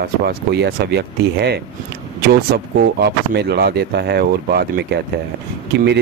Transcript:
आसपास कोई ऐसा व्यक्ति है जो सबको आपस में लड़ा देता है और बाद में कहता है कि मेरे।